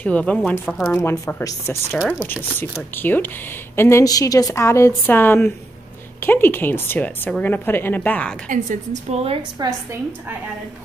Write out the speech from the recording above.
Two of them, one for her and one for her sister, which is super cute. And then she just added some candy canes to it. So we're going to put it in a bag. And since it's Polar Express themed, I added